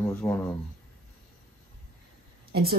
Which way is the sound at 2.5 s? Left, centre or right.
Right.